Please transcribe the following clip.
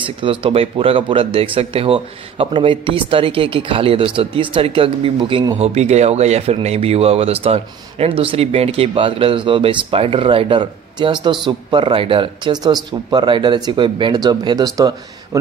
सकते हो दोस्तों भाई पूरा का पूरा देख सकते हो अपना भाई 30 तारीख की खाली है दोस्तों। 30 तारीख का भी बुकिंग हो भी गया होगा या फिर नहीं भी हुआ होगा दोस्तों। एंड दूसरी बैंड की बात करें दोस्तों भाई स्पाइडर राइडर, दोस्तों सुपर राइडर, दोस्तों सुपर राइडर ऐसी कोई बैंड जॉब है दोस्तों।